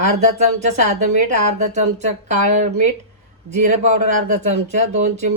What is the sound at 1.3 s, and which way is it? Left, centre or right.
Speech, right.